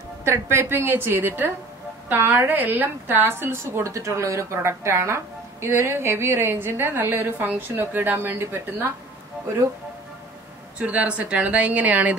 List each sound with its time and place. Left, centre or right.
0.2 s a woman's voice: right
10.8 s speech: centre